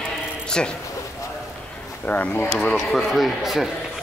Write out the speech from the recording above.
Sit. There, I moved a little quickly. Sit.